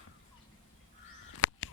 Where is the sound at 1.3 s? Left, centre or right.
Left.